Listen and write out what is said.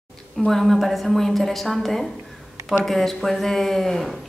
Bueno, me parece muy interesante porque después de